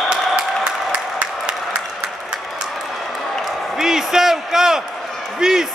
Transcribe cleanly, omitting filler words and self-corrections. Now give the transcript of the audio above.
Wisełka!